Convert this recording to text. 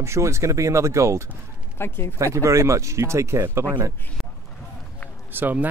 I'm sure it's going to be another gold. Thank you. Thank you very much. You take care. Bye-bye now. So I'm now